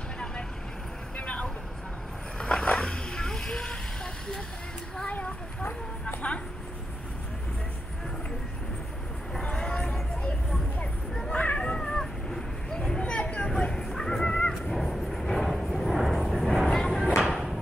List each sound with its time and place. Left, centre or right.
1.1 s vehicle: left
5.0 s a sound: left
9.3 s vehicle: centre
11.3 s cat: left
13.6 s dog: centre
14.6 s vehicle: centre
16.7 s a sound: centre
17.2 s music: centre